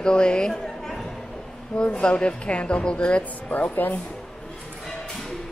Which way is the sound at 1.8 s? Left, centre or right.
Centre.